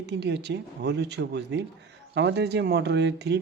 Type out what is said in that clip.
তিনটি হচ্ছে হলুদ, সবুজ, নীল। আমাদের যে মোটরের থ্রি